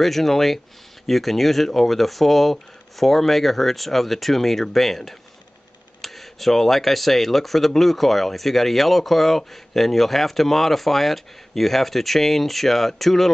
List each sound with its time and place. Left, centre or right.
0.0 s speech: centre